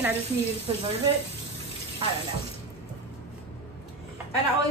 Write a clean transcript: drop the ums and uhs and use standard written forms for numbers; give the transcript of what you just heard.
I just needed to preserve it. I don't know. And I always